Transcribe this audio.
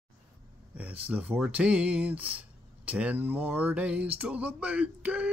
It's the 14th. 10 more days till the big game.